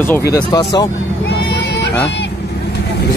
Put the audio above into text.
Resolvida a situação, né?